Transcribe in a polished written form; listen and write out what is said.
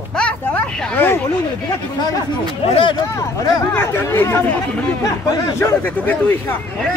Basta, basta. ¡Ey, boludo, le pegaste con el casco! Pará, loco, pará. ¡Le pegaste a mi hija! Yo no te toqué a tu hija.